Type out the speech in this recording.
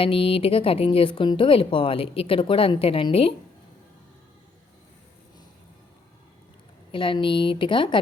నీట్గా కటింగ్ చేసుకుంటూ వెళ్ళిపోవాలి. ఇక్కడ కూడా అంతేనండి, ఇలా నీట్గా.